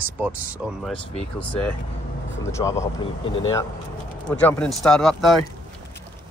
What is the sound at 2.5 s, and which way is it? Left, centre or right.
Speech, centre.